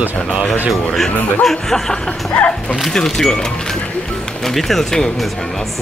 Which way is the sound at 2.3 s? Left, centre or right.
Left.